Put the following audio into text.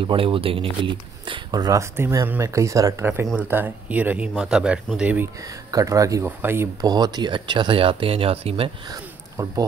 पड़े वो देखने के लिए। और रास्ते में हमें कई सारा ट्रैफिक मिलता है। ये रही माता वैष्णो देवी कटरा की गुफा। ये बहुत ही अच्छा सजाते हैं झांसी में और बहुत।